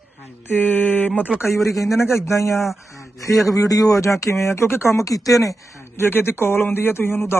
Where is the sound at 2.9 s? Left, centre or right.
Left.